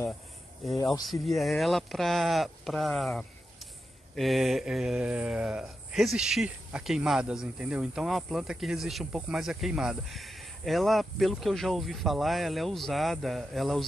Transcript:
Auxilia ela para resistir a queimadas, entendeu? Então é uma planta que resiste um pouco mais à queimada. Ela, pelo que eu já ouvi falar, ela é usada.